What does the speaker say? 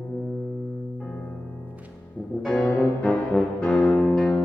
(no speech)